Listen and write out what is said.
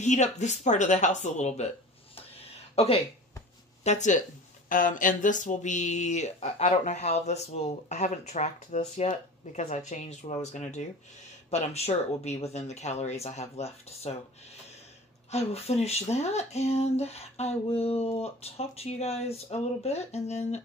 Heat up this part of the house a little bit. Okay, that's it. And this will be, I don't know how this will, I haven't tracked this yet because I changed what I was going to do, but I'm sure it will be within the calories I have left. So I will finish that and I will talk to you guys a little bit and then